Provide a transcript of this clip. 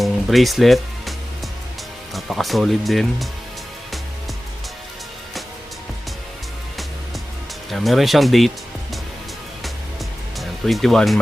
Bracelet. Napaka-solid din. Yan, meron siyang date. Yan, 21.